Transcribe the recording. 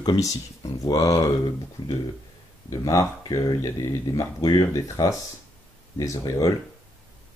Comme ici, on voit beaucoup de marques, il y a des marbrures, des traces, des auréoles.